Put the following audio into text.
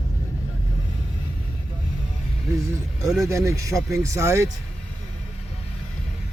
This is Ölüdeniz shopping site.